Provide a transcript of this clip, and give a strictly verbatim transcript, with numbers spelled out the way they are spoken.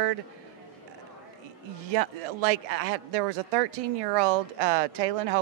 Yeah, like I had, there was a thirteen-year-old uh, Taylor.